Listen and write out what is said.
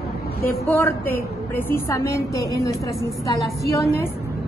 Deporte precisamente en nuestras instalaciones.